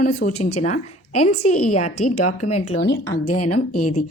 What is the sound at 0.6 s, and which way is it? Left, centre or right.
Speech, left.